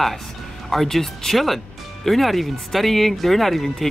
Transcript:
Are just chilling. They're not even studying, they're not even taking